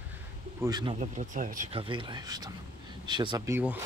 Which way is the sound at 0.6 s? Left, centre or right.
Centre.